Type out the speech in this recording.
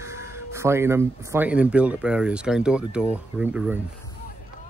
Fighting in built-up areas, going door to door, room to room.